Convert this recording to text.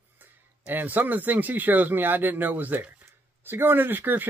And some of the things he shows me I didn't know was there. So go in the description.